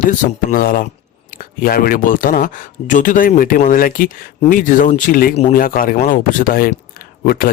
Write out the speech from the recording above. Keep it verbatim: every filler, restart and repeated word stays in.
संपन्न झाला. यावेळी बोलताना ज्योतिताई मेटे म्हणाल्या की, मी जिजाऊंची लेक म्हणून या कार्यक्रमाला उपस्थित आहे. विठ्ठल.